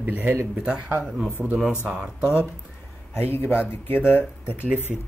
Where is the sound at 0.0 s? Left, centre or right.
Right.